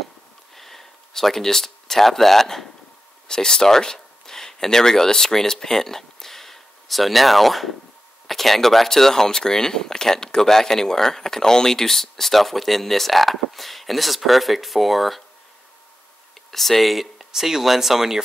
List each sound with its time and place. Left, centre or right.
0.6 s speech: centre
3.3 s speech: left; by 15.2 s centre
16.4 s speech: centre
17.3 s speech: centre